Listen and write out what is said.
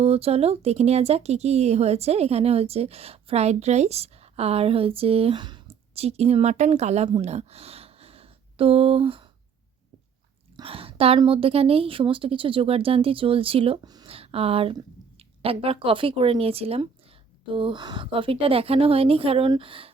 চলো দেখে নেওয়া যাক কী কী হয়েছে। এখানে হয়েছে ফ্রাইড রাইস আর হয়েছে চিকেন মাটন কালাভুনা। তো তার মধ্যেখানেই সমস্ত কিছু জোগাড় জানতি চলছিল। আর একবার কফি করে নিয়েছিলাম, তো কফিটা দেখানো হয়নি কারণ।